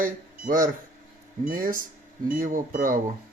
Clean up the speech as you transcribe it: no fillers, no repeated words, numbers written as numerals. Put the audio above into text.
Вверх, вниз, ліво, право.